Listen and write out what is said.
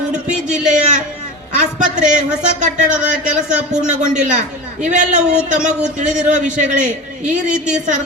ಉಡುಪಿ ಜಿಲ್ಲೆಯ ಆಸ್ಪತ್ರೆ ಹೊಸ ಕಟ್ಟಡದ ಕೆಲಸ ಪೂರ್ಣಗೊಂಡಿಲ್ಲ. ಇವೆಲ್ಲವೂ ತಮಗೂ ತಿಳಿದಿರುವ ವಿಷಯಗಳೇ. ಈ ರೀತಿ.